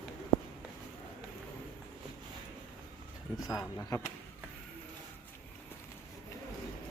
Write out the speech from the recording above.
ชั้น 3นะครับ